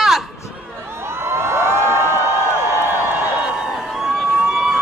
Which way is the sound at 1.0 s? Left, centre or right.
Right.